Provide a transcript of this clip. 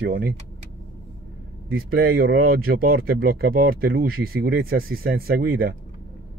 Display, orologio, porte, bloccaporte, luci, sicurezza, assistenza guida.